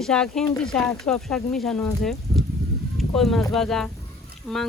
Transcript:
শাক, হেঞ্চি শাক, সব শাক মিশানো আছে। কই মাছ ভাজা, মাংস।